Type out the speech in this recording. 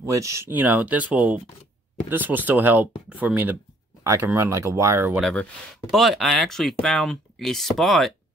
Which, you know, this will still help for me to, I can run like a wire or whatever. But I actually found a spot.